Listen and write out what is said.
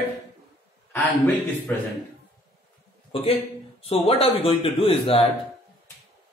And milk is present. Okay, so what are we going to do is that